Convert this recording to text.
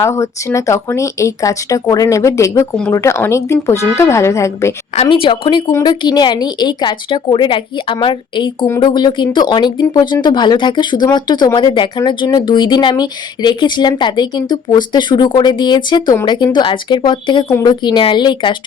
হচ্ছে না, তখনই এই কাজটা করে নেবে, দেখবে কুমড়োটা অনেক দিন পর্যন্ত ভালো থাকবে। আমি যখনই কুমড়ো কিনে আনি এই কাজটা করে রাখি, আমার এই কুমড়োগুলো কিন্তু অনেক দিন পর্যন্ত ভালো থাকে। শুধুমাত্র তোমাদের দেখানোর জন্য 2 দিন আমি রেখেছিলাম, তাতেই কিন্তু পচতে শুরু করে দিয়েছে। তোমরা কিন্তু আজকের পর থেকে কুমড়ো কিনে আনলে এই কাজটা